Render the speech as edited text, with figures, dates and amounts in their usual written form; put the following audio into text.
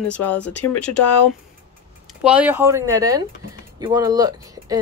As well as a temperature dial. While you're holding that in, you want to look